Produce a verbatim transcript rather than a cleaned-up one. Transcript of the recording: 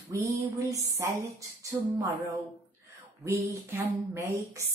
We will sell it tomorrow. We can make